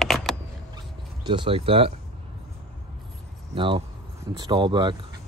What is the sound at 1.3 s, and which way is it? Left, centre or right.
Speech, centre.